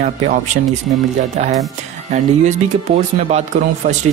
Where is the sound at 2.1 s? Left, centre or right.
Right.